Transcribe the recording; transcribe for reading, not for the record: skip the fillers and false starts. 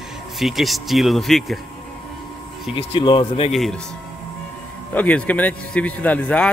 Fica estilo, não fica? Fica estilosa, né, guerreiros? Então, guerreiros, caminhonete de serviço finalizado.